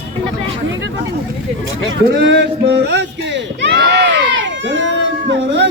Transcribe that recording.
Ganesh Maharaj Ki Ganesh Maharaj.